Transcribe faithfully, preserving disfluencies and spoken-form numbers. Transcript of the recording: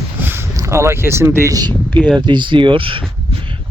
Ala kesin değişik bir yerde izliyor.